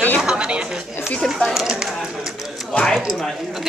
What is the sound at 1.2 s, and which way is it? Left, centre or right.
Speech, centre.